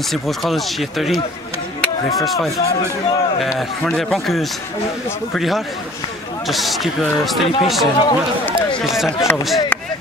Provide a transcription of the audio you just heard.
St. Paul's College, year 13, their first five. Running their Broncos pretty hard. Just keep a steady pace and yeah, take your time, boys.